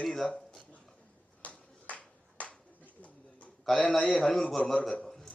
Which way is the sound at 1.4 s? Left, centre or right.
Left.